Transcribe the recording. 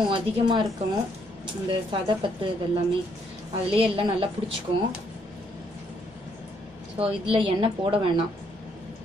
அதிகமாக இருக்கும் இந்த சதை பத்து இதெல்லாமே அதுலேயே எல்லாம் நல்லா பிடிச்சிக்கும். ஸோ இதில் எண்ணெய் போட வேணாம்.